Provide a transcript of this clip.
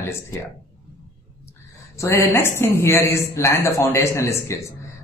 Here. So the next thing here is learn the foundational skills.